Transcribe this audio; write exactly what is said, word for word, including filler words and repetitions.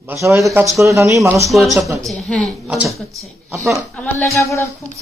বাসা বাড়িতে কাজ করে নানি মানুষ করেছে আপনাকে? মানুষ করছে, হ্যাঁ, আচ্ছা। মানুষ করছে। আপনার আমার লেখাপড়ার খুব।